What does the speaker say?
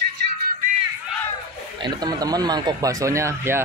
Nah, ini teman-teman mangkok baksonya ya.